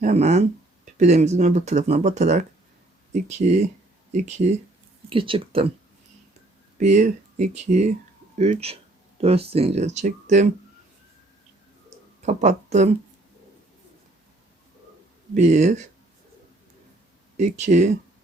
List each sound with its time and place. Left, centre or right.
0.0 s speech: right
6.7 s speech: right
11.9 s a sound: right
15.4 s speech: right
17.3 s speech: right